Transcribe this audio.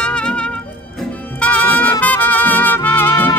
(no speech)